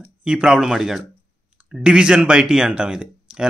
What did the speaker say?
ఈ ప్రాబ్లం అడిగాడు. Division by tea అంటాం ఇది.